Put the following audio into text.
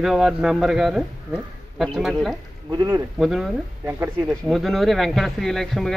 5వ ward member గారు పచ్చమట్ల ముదునూరి వెంకట శ్రీలక్ష్మి. ముదునూరి వెంకట శ్రీలక్ష్మి.